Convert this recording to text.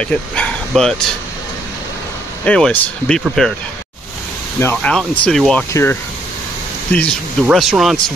It, but anyways, be prepared. Now out in CityWalk here, the restaurants